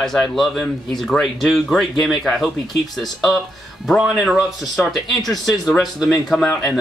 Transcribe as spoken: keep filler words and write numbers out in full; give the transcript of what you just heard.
I love him. He's a great dude. Great gimmick. I hope he keeps this up. Braun interrupts to start the entrances. The rest of the men come out and the